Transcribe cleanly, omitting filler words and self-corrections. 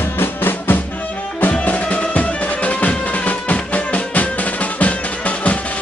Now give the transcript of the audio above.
(no speech)